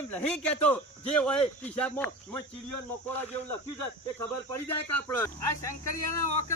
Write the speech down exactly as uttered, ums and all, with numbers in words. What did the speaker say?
નહીં કેતો, જે હોય હિસાબમાં મેં ચીડીઓ ને મકોડા જેવું લખ્યું છે એ ખબર પડી જાય કે આપણે. આ શંકરિયાના.